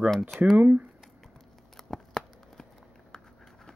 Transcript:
Grown Tomb.